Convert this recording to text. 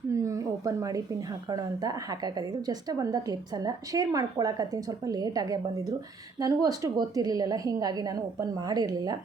Open ಮಾಡಿ pin ಹಾಕೋಣ ಅಂತ ಹಾಕಾಕತ್ತಿದ್ರು. ಜಸ್ಟ್ ಒಂದು ಕ್ಲಿಪ್ಸನ್ನು ಶೇರ್ ಮಾಡ್ಕೊಳಕತ್ತೀನಿ. ಸ್ವಲ್ಪ ಲೇಟಾಗೇ ಬಂದಿದ್ದರು, ನನಗೂ ಅಷ್ಟು ಗೊತ್ತಿರಲಿಲ್ಲಲ್ಲ, ಹೀಗಾಗಿ ನಾನು ಓಪನ್ ಮಾಡಿರಲಿಲ್ಲ.